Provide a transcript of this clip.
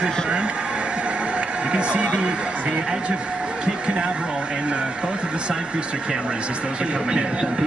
Burn. You can see the edge of Cape Canaveral in both of the side booster cameras as those are coming in.